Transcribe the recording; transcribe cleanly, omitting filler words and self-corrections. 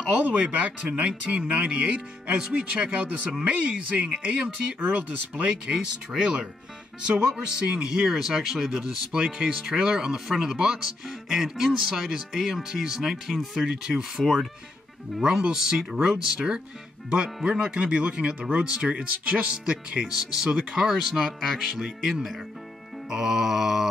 All the way back to 1998 as we check out this amazing AMT Ertl display case trailer. So what we're seeing here is actually the display case trailer on the front of the box, and inside is AMT's 1932 Ford Rumble Seat Roadster. But we're not going to be looking at the Roadster, it's just the case. So the car's not actually in there.